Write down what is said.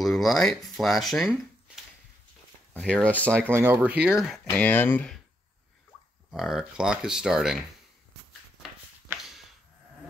Blue light flashing. I hear us cycling over here, and our clock is starting.